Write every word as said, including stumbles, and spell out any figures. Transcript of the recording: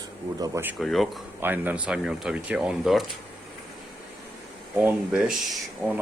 Burada başka yok. Aynılarını saymıyorum tabii ki. on dört, on beş, on